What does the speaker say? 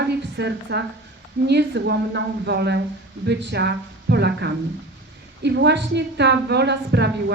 W sercach niezłomną wolę bycia Polakami. I właśnie ta wola sprawiła,